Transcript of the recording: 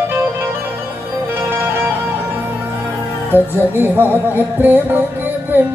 तो जनी हो कि प्रेम के।